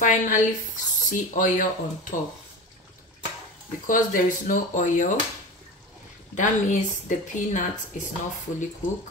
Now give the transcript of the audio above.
Finally see oil on top. Because there is no oil, that means the peanut is not fully cooked.